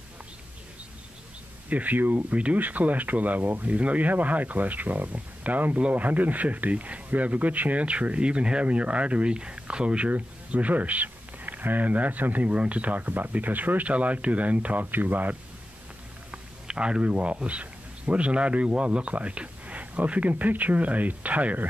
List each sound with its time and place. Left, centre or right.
1.7 s speech: right
16.3 s speech: right